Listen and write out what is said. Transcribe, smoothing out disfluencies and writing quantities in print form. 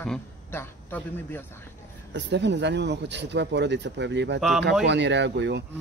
Da, to bi mi bio zahtev. Stefane, zanima me hoće se tvoja porodica pojavljivati, kako oni reaguju?